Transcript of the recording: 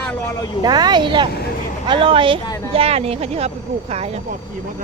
รอเราอยู่ ได้แหละ อร่อยหญ้านี่เขาที่เขาไปปลูกขายนะ บอกขี่มอเตอร์